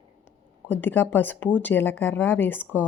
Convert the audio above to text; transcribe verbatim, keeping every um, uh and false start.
కొద్దిగా పసుపు, జీలకర్ర వేసుకోవాలి.